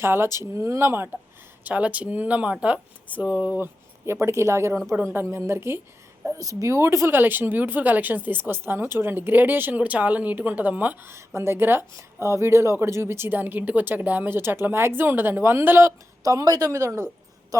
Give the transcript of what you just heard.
చాలా చిన్న మాట, చాలా చిన్న మాట. సో ఎప్పటికీ ఇలాగే రుణపడి ఉంటాను మీ అందరికీ. Beautiful collection, beautiful collections తీసుకొస్తాను. చూడండి, గ్రేడియేషన్ కూడా చాలా నీట్గా ఉంటుందమ్మా మన దగ్గర. వీడియోలో ఒకటి చూపించి దానికి ఇంటికి వచ్చాక డ్యామేజ్ వచ్చి అట్లా మ్యాక్సిమం ఉండదండి. 100లో 99 ఉండదు.